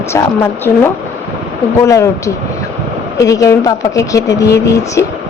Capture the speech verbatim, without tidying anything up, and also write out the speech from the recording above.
আমার জন্য গোলা রুটি। এদিকে আমি পাপাকে খেতে দিয়ে দিয়েছি।